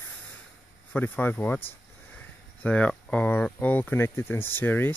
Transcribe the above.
45 watts. They are all connected in series.